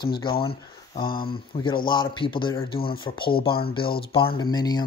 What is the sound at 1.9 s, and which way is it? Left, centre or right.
Speech, centre.